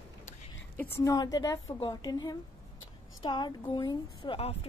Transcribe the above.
It's not that I've forgotten him. Start going for after.